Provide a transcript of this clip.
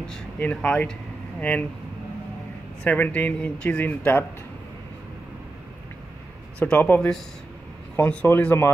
In height and 17 inches in depth. So top of this console is a